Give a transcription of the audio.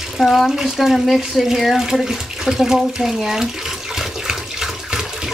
So I'm just going to mix it here, put the whole thing in.